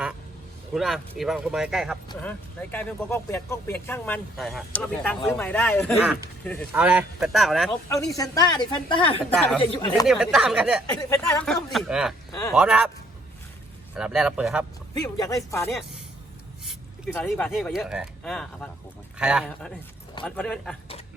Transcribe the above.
คุณอ่ะอีกบางคนมาใกล้ๆครับ อ่าฮะในใกล้เป็นกล้องเปียกกล้องเปียกช่างมัน ใช่ฮะ เรามีตังค์ซื้อใหม่ได้ อ่ะเอาเลยแฟนต้าก่อนนะ เอานี่เซนต้าดิแฟนต้า แฟนต้า ไม่ใช่ นี่แฟนต้าเหมือนกันเนี่ย แฟนต้าน้ำส้มดิ อ่ะพร้อมนะครับอันดับแรกเราเปิดครับ พี่ผมอยากได้ฝาเนี่ยพี่ฝานี้ฝาเท่กว่าเยอะ โอเค เอาฝา ใครอ่ะ เอาอ่ะ